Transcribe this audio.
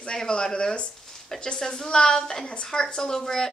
I have a lot of those. But just says love and has hearts all over it.